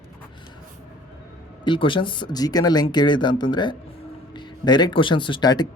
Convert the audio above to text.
ಇಲ್ಲಿ ಕ್ವಶನ್ಸ್ GKನಲ್ಲಿ ಹೆಂಗೆ ಕೇಳಿದ ಅಂತಂದರೆ, direct questions, static.